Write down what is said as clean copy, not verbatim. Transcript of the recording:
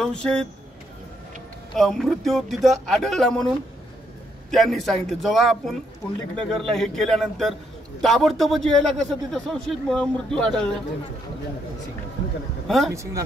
संशयित मृत्यू तिथं आढळला म्हणून त्यांनी सांगितलं. जेव्हा आपण पुंडलिकनगरला हे केल्यानंतर ताबडतोबच यायला कसं तिथं संशयित मृत्यू आढळला? हा?